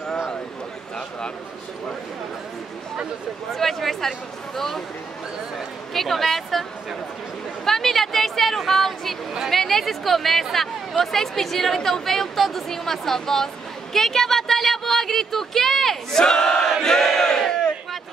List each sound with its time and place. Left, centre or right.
3.5 s a woman's voice: centre
5.9 s speech: centre
7.6 s chatter: centre
9.5 s a woman's voice: centre
13.9 s a sound: centre
16.2 s a woman's voice: centre
16.8 s battle cry: centre